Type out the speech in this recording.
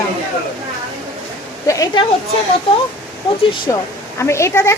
তো এটা হচ্ছে কত? 2500। আমি এটা।